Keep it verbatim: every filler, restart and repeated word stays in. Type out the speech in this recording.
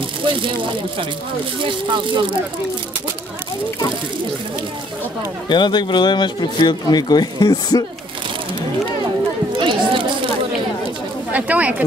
Pois é, olha. Eu não tenho problemas porque fui eu que comi com isso. Então é que.